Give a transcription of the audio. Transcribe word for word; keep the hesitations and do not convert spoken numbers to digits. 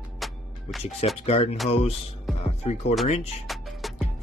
which accepts garden hose, uh, three quarter inch.